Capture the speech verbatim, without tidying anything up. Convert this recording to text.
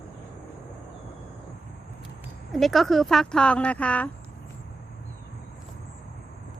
อันนี้ก็คือฟักทองนะคะ